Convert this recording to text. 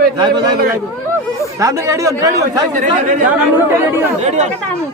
যাইবো যাইবো যাইবো। সামনে রেডি হন, রেডি হন, রেডি হন।